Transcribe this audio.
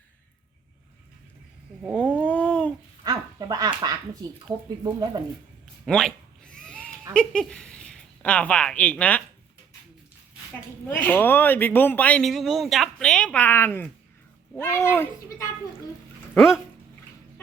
โอ้ เอ้า จะมาอ้าปากมันสิครบบิ๊กบุ้มได้บัดนี้ ห่วย อ้าปากอีกนะ จับอีกด้วย โอ้ย บิ๊กบูมไปนี่ บิ๊กบูมจับเลยปาน โอ้ย ไปจับผูก เฮ้ย